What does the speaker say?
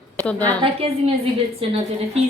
তো দাম। আধা কেজি মেজি বেচছে না, যেটা।